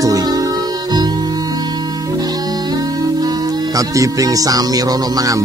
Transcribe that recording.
Katiping samirana.